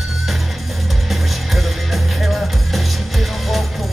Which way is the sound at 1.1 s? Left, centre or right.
Centre.